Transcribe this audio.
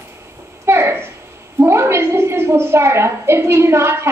First, more businesses will start up if we do not